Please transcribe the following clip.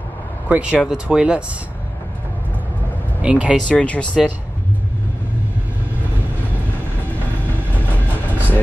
Quick show of the toilets, in case you're interested. So